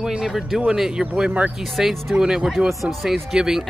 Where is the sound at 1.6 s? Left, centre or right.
Centre.